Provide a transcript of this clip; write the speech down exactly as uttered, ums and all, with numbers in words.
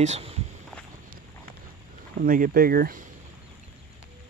When they get bigger.